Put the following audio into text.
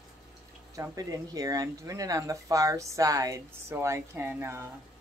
Dump it in here. I'm doing it on the far side so I can